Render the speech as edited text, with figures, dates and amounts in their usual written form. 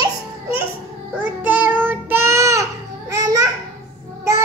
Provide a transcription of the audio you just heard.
Ute, ute, Mama.